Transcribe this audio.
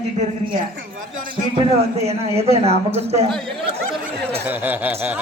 இருக்கிறீங்க. வீட்டுல வந்து என்ன எது நான் அமுக்குத்து.